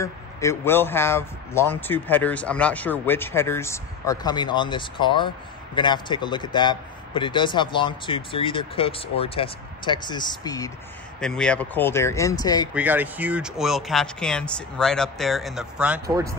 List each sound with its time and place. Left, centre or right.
0.0 s speech: centre
11.1 s speech: centre
12.7 s speech: centre